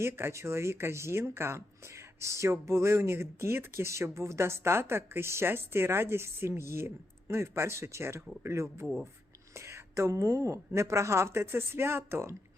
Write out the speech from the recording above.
А чоловіка жінка, щоб були у них дітки, щоб був достаток і щастя і радість в сім'ї. Ну і в першу чергу любов. Тому не прогавте це свято.